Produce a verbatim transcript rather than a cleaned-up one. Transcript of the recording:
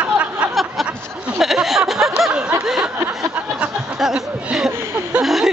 That was.